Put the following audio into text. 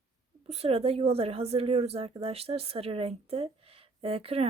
Bu sırada yuvaları hazırlıyoruz arkadaşlar. Sarı renkte krem.